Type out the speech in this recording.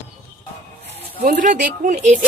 বন্ধুরা দেখুন,